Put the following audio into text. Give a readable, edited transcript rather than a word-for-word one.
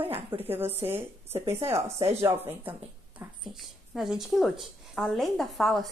Porque você pensa aí, ó, você é jovem também, tá? Finge. A gente que lute. Além da fala.